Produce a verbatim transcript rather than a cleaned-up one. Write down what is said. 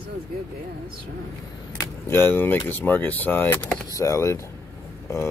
Sounds good, but yeah, that's strong. Guys, I'm gonna make this Marketside salad.